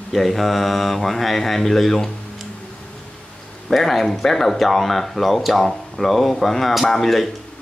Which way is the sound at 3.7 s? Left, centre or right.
Centre.